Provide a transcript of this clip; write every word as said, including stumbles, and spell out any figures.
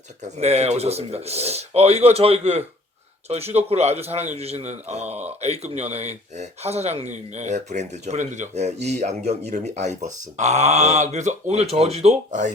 착한 사람. 네, 오셨습니다. 어 이거 저희 그 저희 슈도쿠를 아주 사랑해 주시는 어, A급 연예인 네. 하 사장님의 네, 브랜드죠. 브랜드죠. 예, 이 안경 이름이 아이버슨. 아, 그래서 오늘 저지도 아이.